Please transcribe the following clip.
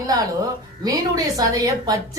மீனுடைய சதையை பச்சை.